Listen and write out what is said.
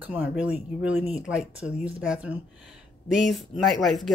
Come on, really? You really need light to use the bathroom? These night lights get